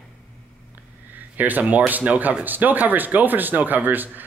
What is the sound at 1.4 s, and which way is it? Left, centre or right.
Speech, right.